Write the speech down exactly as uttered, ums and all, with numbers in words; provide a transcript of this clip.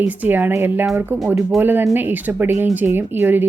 ടേസ്റ്റിയാണ്, എല്ലാവർക്കും ഒരുപോലെ തന്നെ ഇഷ്ടപ്പെടുകയും ചെയ്യും ഈ ഒരു.